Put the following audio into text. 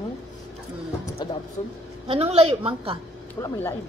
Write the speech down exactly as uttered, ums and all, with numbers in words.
Mm. Adoption. Anong layo man ka? Wala may lain.